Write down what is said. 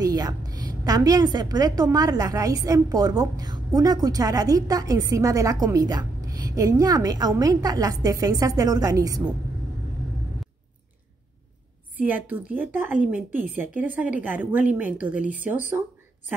Día. También se puede tomar la raíz en polvo, una cucharadita encima de la comida. El ñame aumenta las defensas del organismo. Si a tu dieta alimenticia quieres agregar un alimento delicioso,